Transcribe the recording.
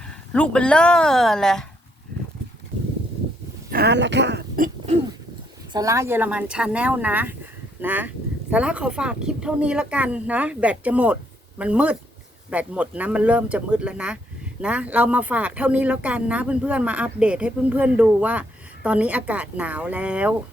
ลูกเบ้อเร่อเลย เอาละค่ะ ซาร่าเยอรมัน Channel นะ นะซาร่าขอฝากคลิปเท่านี้ละกันนะ แบตจะหมด มันมืด แบตหมดนะ มันเริ่มจะมืดแล้วนะ นะ เรามาฝากเท่านี้แล้วกันนะ เพื่อนๆมาอัปเดตให้เพื่อนๆดูว่า ตอนนี้อากาศหนาวแล้ว